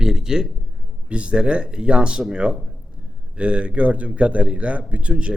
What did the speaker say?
Bilgi bizlere yansımıyor. Gördüğüm kadarıyla bütün